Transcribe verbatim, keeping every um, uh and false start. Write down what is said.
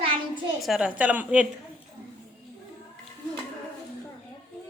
પ્રાણી છે. સરસ. ચલો હેત.